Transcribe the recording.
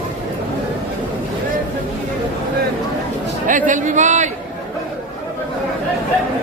এই সেলফি ভাই।